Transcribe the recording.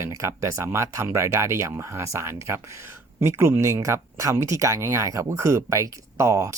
นะครับแต่สามารถทำรายได้ได้อย่างมหาศาลครับ มีกลุ่มหนึ่งครับทำวิธีการง่ายๆครับก็คือไปต่อ